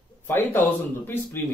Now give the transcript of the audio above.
₹5,000 premium.